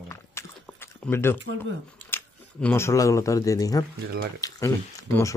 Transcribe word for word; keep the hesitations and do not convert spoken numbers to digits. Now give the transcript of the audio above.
বিড্ডু, মশলাগুলো তার দিয়ে দিই। হ্যাঁ, যেটা লাগে। মশলা।